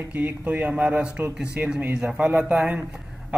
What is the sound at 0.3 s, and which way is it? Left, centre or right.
A man's voice, right.